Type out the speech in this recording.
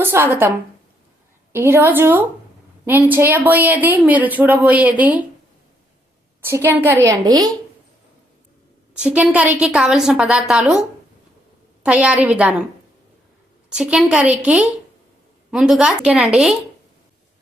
స్వాగతం. ఈరోజు నేను చేయబోయేది, మీరు చూడబోయేది చికెన్ కర్రీ అండి. చికెన్ కర్రీకి కావలసిన పదార్థాలు, తయారీ విధానం. చికెన్ కర్రీకి ముందుగా చికెన్ అండి.